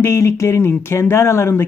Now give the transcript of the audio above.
Beyliklerinin kendi aralarındaki